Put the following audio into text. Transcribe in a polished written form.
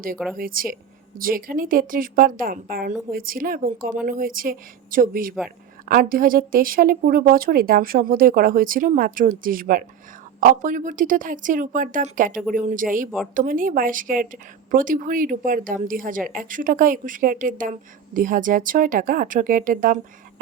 করা হয়েছে, যেখানে 33 বার দাম বাড়ানো হয়েছিল এবং কমানো হয়েছে 24 বার। আর 2023 সালে পুরো বছরে দাম সমন্বয় করা হয়েছিল মাত্র 29 বার। অপরিবর্তিত থাকছে রূপার দাম ক্যাটাগরি অনুযায়ী। বর্তমানে 22 ক্যারেট প্রতি ভরি রূপার দাম 2100 টাকা, 21 ক্যারেটের দাম 2006 টাকা, 18 ক্যারেটের দাম।